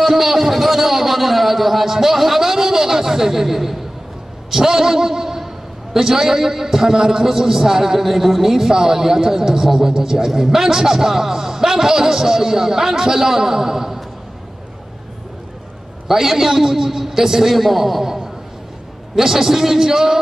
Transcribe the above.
باختگان آبان 98، ما هممون مقصریم، چون به جای تمرکز رو سرنگونی فعالیت انتخاباتی کردیم. من چپم، من پادشاهیم، من فلانم. و این بود قصه ما. نشستیم اینجا.